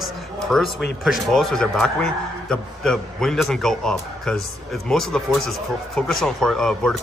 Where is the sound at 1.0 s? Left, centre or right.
Centre.